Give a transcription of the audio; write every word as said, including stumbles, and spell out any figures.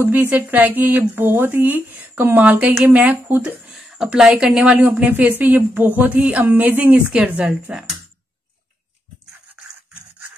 भी इसे ट्राई किया, ये बहुत ही कमाल का, ये मैं खुद अप्लाई करने वाली हूँ अपने फेस पे। ये बहुत ही अमेजिंग इसके रिजल्ट हैं।